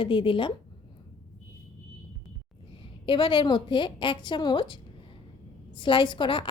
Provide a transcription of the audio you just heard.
দিয়ে দিলাম। এবার এর মধ্যে 1 চামচ স্লাইস করা।